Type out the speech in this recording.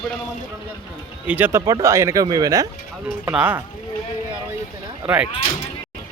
ఈ జత పాటు ఆ వెనక మీవేనా? అవునా? రైట్.